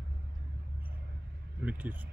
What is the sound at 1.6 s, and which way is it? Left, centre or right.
Speech, centre.